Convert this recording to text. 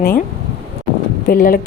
పిల్లలకి.